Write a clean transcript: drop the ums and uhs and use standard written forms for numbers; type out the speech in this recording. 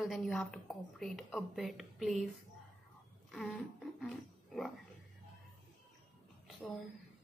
Then you have to cooperate a bit, please. Yeah. So.